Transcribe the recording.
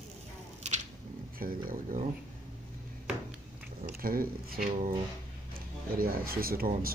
Okay, there we go. Okay, so area I switch it on.